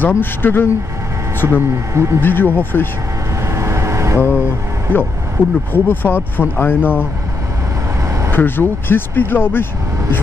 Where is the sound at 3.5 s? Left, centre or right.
Right.